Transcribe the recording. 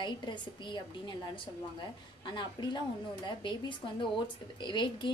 Light recipe அப்படின்னு எல்லாரும் சொல்லுவாங்க. ஆனால் அப்படிலாம் ஒன்றும் இல்லை. பேபிஸ்க்கு வந்து oats weight gain.